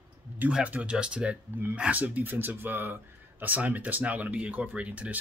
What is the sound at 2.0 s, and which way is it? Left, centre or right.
Speech, right.